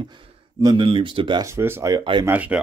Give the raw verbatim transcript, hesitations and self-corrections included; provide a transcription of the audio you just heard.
London Loop's the best for this. I, I imagine it.